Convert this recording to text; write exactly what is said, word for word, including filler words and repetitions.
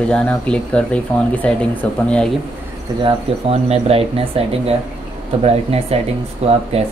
जाना, क्लिक करते ही फ़ोन की सेटिंग्स ओपन हो जाएगी। तो जो आपके फ़ोन में ब्राइटनेस सेटिंग है तो ब्राइटनेस सेटिंग्स को आप कैसे।